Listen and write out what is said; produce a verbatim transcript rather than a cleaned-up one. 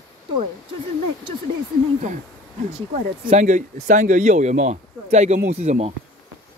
对，就是那，就是类似那种很奇怪的字。三个三个又有没有？再一个木是什么？